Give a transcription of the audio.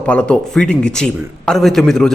పాలతో ఫీడింగ్ ఇచ్చి 69 రోజుల.